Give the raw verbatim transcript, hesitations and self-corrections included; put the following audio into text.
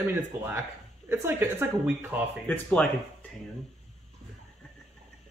I mean, it's black. It's like it's like a weak coffee. It's black and tan.